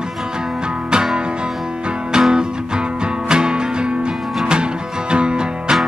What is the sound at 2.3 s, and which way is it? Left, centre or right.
Music, right.